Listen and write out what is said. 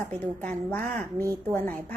ไปดูกันว่ามีตัวไหนบ้าง